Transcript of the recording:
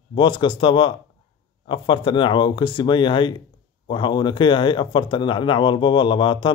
Boos kastaba afarta dhinac waa uu ka siman yahay, waxa uuna ka yahay afarta dhinac, dhinac walbaba 20.